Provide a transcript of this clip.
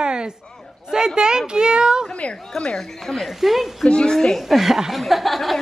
Say thank you. Come here, come here, come here. Thank you. Because you stink. Come here, come here.